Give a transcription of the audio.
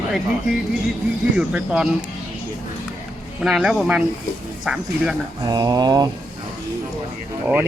ไอ้ที่หยุดไปตอน นานแล้วประมาณ3-4 เดือนอ่ะ อ๋อ โอ้